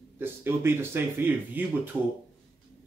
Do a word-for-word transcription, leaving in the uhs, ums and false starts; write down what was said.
This, it would be the same for you if you were taught.